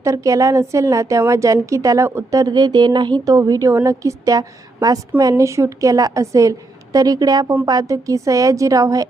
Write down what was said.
तर केला नसेल ना? तेव्हा जानकी त्याला उत्तर देते, नाही, तो व्हिडिओ नक्कीच त्या मास्कमॅनने शूट केला असेल. तर इकडे आपण पाहतो की सयाजीराव हे.